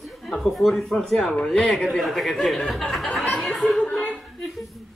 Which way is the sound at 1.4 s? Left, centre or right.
Centre.